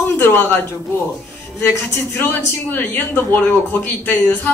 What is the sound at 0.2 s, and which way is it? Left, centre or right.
Speech, left.